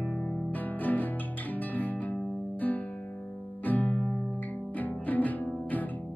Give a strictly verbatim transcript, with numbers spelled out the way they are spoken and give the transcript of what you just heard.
(no speech)